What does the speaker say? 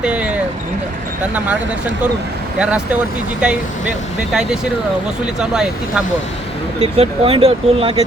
ते त्यांना मार्गदर्शन करून या रस्त्यावरती जी काही बेकायदेशीर वसुली चालू आहे ती थांबवावी. ते cut point toll नाक्याचे.